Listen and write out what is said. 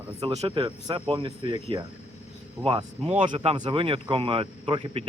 Залишити все повністю як є. У вас може там за винятком трохи підняти.